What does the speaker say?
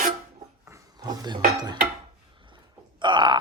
Один той.